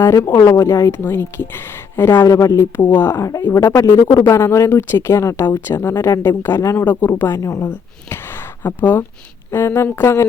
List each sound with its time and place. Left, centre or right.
0.0 s speech: left
2.2 s speech: left
2.9 s speech: left
3.8 s speech: left
6.8 s speech: left
7.1 s speech: left
7.7 s speech: left